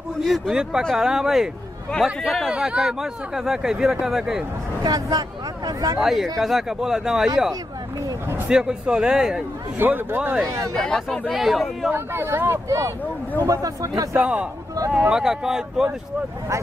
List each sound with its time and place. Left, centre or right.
0.2 s speech: centre
2.5 s speech: centre
4.8 s speech: right
5.9 s speech: centre
8.5 s speech: centre
9.8 s speech: right
10.8 s speech: centre
11.9 s speech: right
13.5 s speech: right
14.1 s speech: centre